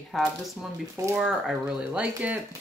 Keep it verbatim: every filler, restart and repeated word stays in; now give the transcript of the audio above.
Had this one before. I really like it.